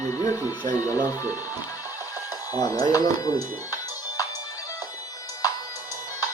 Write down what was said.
Diyor ki sen yalan söylüyorsun. Hala yalan konuşuyorsun.